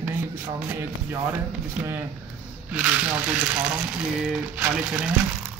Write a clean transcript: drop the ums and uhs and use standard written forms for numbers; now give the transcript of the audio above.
रहे हैं कि सामने एक जार है जिसमें ये देखें, आपको दिखा रहा हूँ, ये काले चने हैं।